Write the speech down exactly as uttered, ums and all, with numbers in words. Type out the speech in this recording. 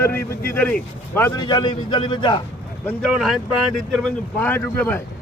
વીસ, પચીસ, ત્રીસ, પાંત્રીસ, ચાલીસ, પિસ્તાલીસ, પચાસ, પંચાવન, સાઠ, પાંઠ, સિત્તેર, પંચ પાંઠ રૂપિયા ભાઈ.